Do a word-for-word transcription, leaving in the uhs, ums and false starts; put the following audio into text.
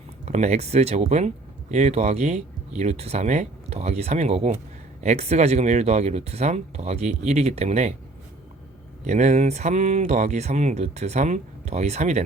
그러면 x제곱은 일 더하기 이 루트 삼에 더하기 삼인 거고 x가 지금 일 더하기 루트 삼 더하기 일이기 때문에 얘는 삼 더하기 삼 루트 삼 더하기 삼이 되네.